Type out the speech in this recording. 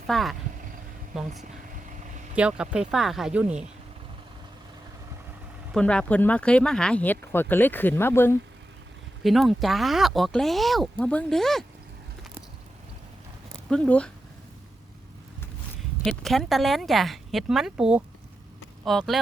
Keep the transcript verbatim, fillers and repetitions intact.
ฟ้า มอง เกี่ยวกับไฟฟ้าค่ะอยู่นี่ เพิ่นว่าเพิ่นมาเคยมาหาเห็ดข่อยก็เลยขึ้นมาเบิง พี่น้องจ้าออกแล้วมาเบิงเด้อ เบิงดู เห็ดแคนตาแลนจ้ะเห็ดมันปู ออกแล้ว